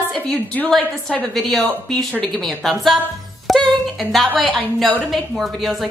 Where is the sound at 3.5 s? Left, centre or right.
Centre.